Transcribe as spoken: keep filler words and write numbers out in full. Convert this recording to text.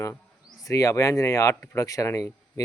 Shri Abhayanjaneya art production అని.